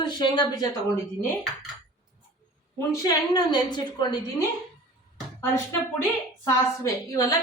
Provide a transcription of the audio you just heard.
ಶೇಂಗಾ ಬೀಜ ತೊಗೊಂಡಿದ್ದೀನಿ, ಹುಣಸೆ ಹಣ್ಣು ನೆನೆಸಿಟ್ಕೊಂಡಿದ್ದೀನಿ, ಅರಿಶಿನ ಪುಡಿ, ಸಾಸಿವೆ ಇವೆಲ್ಲ.